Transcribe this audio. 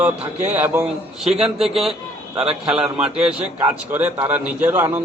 থাকে এবং সেখান থেকে তারা খেলার মাঠে এসে কাজ করে, তারা নিজেরও আনন্দ।